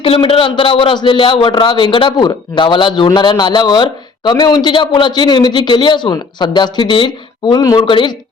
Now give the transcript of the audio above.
Kilometre अंतरावर असलेल्या वटरा व्यंकटापूर गावाला जोडणाऱ्या नाल्यावर कमी उंचीच्या पुलाची निर्मिती केली असून सध्या स्थितीत पूल मोडकळीस.